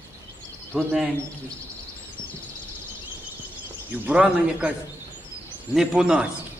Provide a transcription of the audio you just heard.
Тоненькі. І вбрана якась не по-наськи.